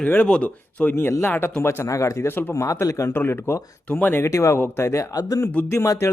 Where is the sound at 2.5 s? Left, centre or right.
Left.